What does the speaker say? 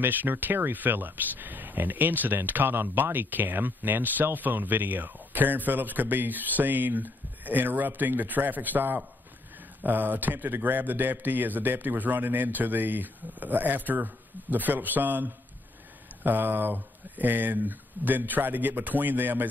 Commissioner Terry Phillips. An incident caught on body cam and cell phone video. Karen Phillips could be seen interrupting the traffic stop, attempted to grab the deputy as the deputy was running into the after the Phillips son, and then tried to get between them.